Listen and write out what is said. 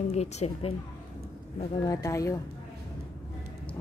Gate 7. Bababa tayo.